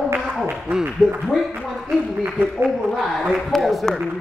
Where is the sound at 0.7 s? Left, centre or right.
Right.